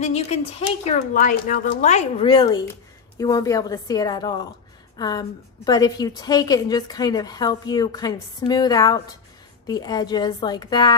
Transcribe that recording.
Then you can take your light. Now the light really, you won't be able to see it at all. But if you take it and just kind of help you kind of smooth out the edges like that.